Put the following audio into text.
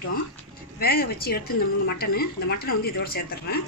வேக வச்சு எடுத்து இந்த மட்டனு, இந்த மட்டனை வந்து இதோடு சேர்த்துட்றேன்.